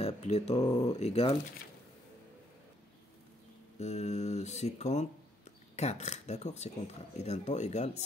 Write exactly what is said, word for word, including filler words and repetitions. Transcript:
Plutôt égal cinquante-quatre, d'accord, cinquante-quatre. إذا tau égal.